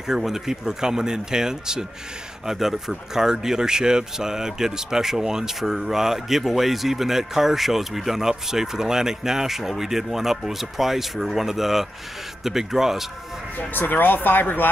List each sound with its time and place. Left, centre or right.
0.0 s speech: centre
13.6 s speech: left